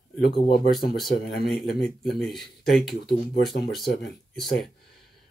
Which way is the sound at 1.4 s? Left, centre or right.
Centre.